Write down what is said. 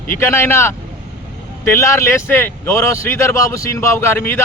ఇకనైనా తెల్లారు లేస్తే గౌరవ శ్రీధర్ బాబు, శ్రీనుబాబు గారి మీద.